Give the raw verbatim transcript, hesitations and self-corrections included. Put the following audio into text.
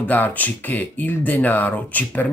Ricordarci che il denaro ci permette.